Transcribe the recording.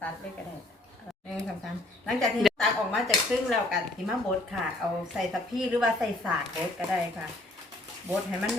ตัดเลยก็ได้ หนึ่งสองสามหลังจากที่ตักออกมาจากซึ่งแล้วกันที่มาบดค่ะ เอาใส่ทัพพีหรือว่าใส่สากบดก็ได้ค่ะ บดให้มัน